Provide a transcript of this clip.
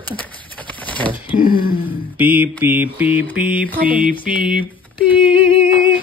Beep, beep, beep, beep, beep, beep, beep.